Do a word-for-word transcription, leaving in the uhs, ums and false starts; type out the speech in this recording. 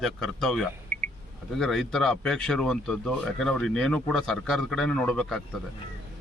ಕರ್ತವ್ಯ. ಹಾಗಾಗಿ ರೈತರ ಅಪೇಕ್ಷೆ ಇರುವಂಥದ್ದು, ಯಾಕಂದ್ರೆ ಅವ್ರು ಇನ್ನೇನು ಕೂಡ ಸರ್ಕಾರದ ಕಡೆನೇ ನೋಡಬೇಕಾಗ್ತದೆ.